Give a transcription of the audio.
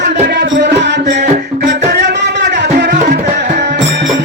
गा जोरात, कटर मामा गा जोरात.